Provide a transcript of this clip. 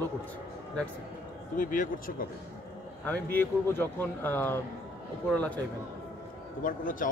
করছি, that's it. তুমি বিয়ে করছো কবে? আমি বিয়ে করব যখন উপরওয়ালা চাইবেন। তোমার কোনো চাওয়া?